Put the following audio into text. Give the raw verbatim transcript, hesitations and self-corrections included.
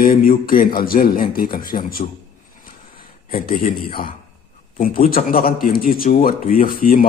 Mucaine, Algel heng te hi kan hriang chu heng te hi a ni a. Pumpui chakna kan tih ang chi chu a tui a fim.